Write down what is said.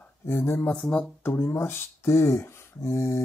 年末になっておりまして、